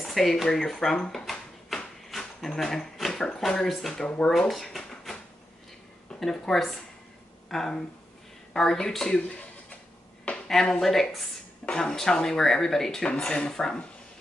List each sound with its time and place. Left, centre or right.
0.0 s speech: centre
1.1 s drawer open or close: centre
2.0 s speech: centre
4.0 s speech: left
4.5 s a sound: centre
6.1 s speech: centre